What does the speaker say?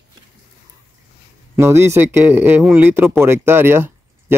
Nos dice que es 1 litro por hectárea. Ya.